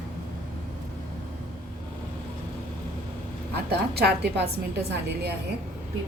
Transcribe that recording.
आता 4 ते 5 मिनटं झालेली आहेत. पीठ.